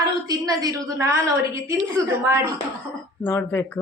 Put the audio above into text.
ಯಾರು ತಿನ್ನದಿರುವುದು ನಾನು ಅವರಿಗೆ ತಿನ್ಸುದು ಮಾಡಿ. ನೋಡಬೇಕು.